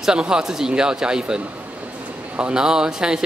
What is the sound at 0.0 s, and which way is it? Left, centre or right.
A man's voice, centre.